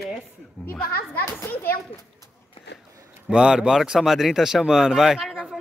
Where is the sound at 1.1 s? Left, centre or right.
Left.